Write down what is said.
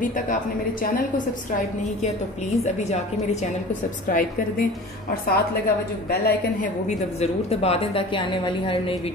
अभी तक आपने मेरे चैनल को सब्सक्राइब नहीं किया तो प्लीज़ अभी जाके मेरे चैनल को सब्सक्राइब कर दें और साथ लगा हुआ जो बेल आइकन है वो भी ज़रूर दबा दें ताकि आने वाली हर नई वीडियो।